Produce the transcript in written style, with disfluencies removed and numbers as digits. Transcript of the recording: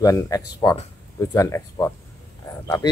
Tujuan ekspor. Nah, tapi